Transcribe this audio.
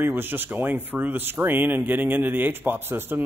Was just going through the screen and getting into the HPOP system.